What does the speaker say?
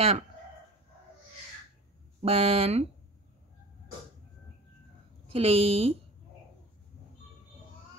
ចាប់បានឃ្លី។